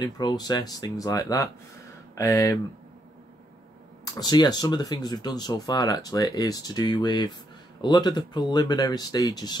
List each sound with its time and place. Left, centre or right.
0.0 s speech: centre
4.0 s speech: centre